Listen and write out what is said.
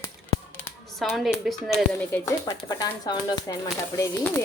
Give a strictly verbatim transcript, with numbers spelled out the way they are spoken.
Sound వినిపిస్తుందో లేదో మీకైతే, పట్టపటాని sound వస్తాయి అనమాట అప్పుడే ఇవి.